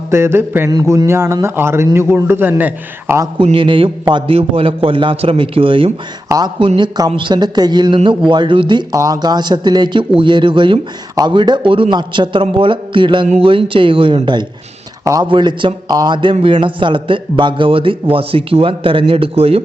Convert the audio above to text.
പെൺകുഞ്ഞാണെന്ന് അറിഞ്ഞുകൊണ്ട് തന്നെ ആ കുഞ്ഞിനെയും പതിവ് പോലെ കൊല്ലാൻ ശ്രമിക്കുകയും ആ കുഞ്ഞ് കംസന്റെ കയ്യിൽ നിന്ന് വഴുതി ആകാശത്തിലേക്ക് ഉയരുകയും അവിടെ ഒരു നക്ഷത്രം പോലെ തിളങ്ങുകയും ചെയ്യുകയുണ്ടായി. ആ വെളിച്ചം ആദ്യം വീണ സ്ഥലത്ത് ഭഗവതി വസിക്കുവാൻ തിരഞ്ഞെടുക്കുകയും.